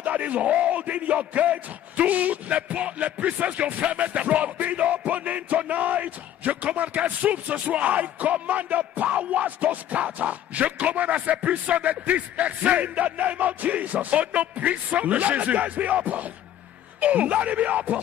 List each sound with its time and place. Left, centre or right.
0.0 s speech: right